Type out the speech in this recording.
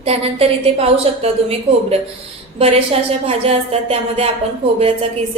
त्यानंतर इथे पाहू शकता तुम्ही खोबरं. बऱ्याचशा अशा भाज्या असतात, त्यामध्ये आपण खोबऱ्याचा किस.